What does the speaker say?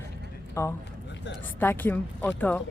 O, z takim oto